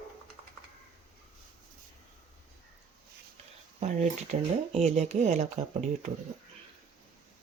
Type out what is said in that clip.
പഴം ഇട്ടിട്ടുണ്ട്. ഇതിലേക്ക് ഏലക്കാപ്പൊടി ഇട്ട് കൊടുക്കുക.